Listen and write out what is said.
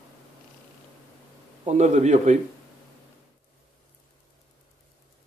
Onları da bir yapayım.